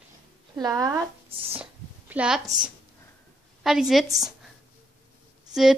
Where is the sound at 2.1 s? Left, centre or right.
Centre.